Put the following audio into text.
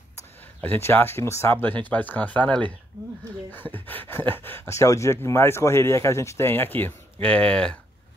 A gente acha que no sábado a gente vai descansar, né, Li? Acho que é o dia que mais correria que a gente tem aqui.